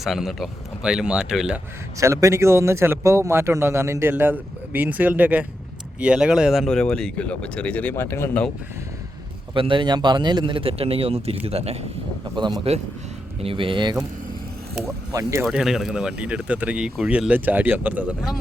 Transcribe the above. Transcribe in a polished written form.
ആണെന്ന് കേട്ടോ. അപ്പോൾ അതിൽ മാറ്റമില്ല. ചിലപ്പോൾ എനിക്ക് തോന്നുന്നത് ചിലപ്പോൾ മാറ്റം ഉണ്ടാകും. കാരണം ഇതിന്റെ എല്ലാ ബീൻസുകളുടെയൊക്കെ ഇലകൾ ഏതാണ്ട് ഒരേപോലെ ഇരിക്കുമല്ലോ. അപ്പോൾ ചെറിയ ചെറിയ മാറ്റങ്ങളുണ്ടാവും. അപ്പോൾ എന്തായാലും ഞാൻ പറഞ്ഞതിൽ എന്തെങ്കിലും തെറ്റുണ്ടെങ്കിൽ ഒന്ന് തിരുത്തി തന്നെ. അപ്പോൾ നമുക്ക് ഇനി വേഗം പോവാം. വണ്ടി അവിടെയാണ് കിടക്കുന്നത്. വണ്ടീന്റെ അടുത്ത് അത്രയ്ക്ക് ഈ കുഴിയെല്ലാം ചാടി അപ്പുറത്താണ്.